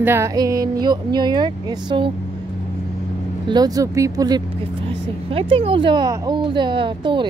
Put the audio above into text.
In New York is so loads of people passing. I think all the tourists.